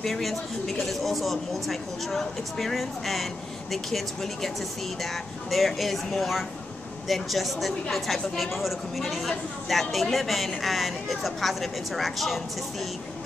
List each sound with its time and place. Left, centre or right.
0.0 s speech: centre